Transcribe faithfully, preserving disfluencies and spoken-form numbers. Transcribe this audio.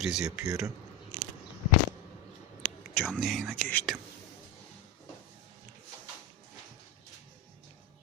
Sürpriz yapıyorum. Canlı yayına geçtim.